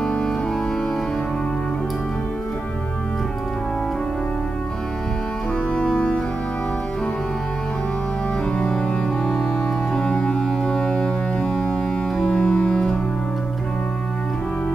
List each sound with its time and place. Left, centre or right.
0.0 s music: centre
5.8 s music: left
9.9 s music: centre